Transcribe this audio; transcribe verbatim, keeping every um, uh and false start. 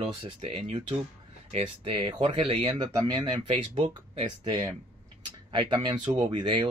Este, en YouTube. Este, Jorge Leyenda también en Facebook. Este, ahí también subo videos.